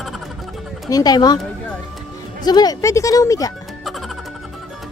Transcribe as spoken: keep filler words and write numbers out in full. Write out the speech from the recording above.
Nintay mo? So, pwede ka na humiga.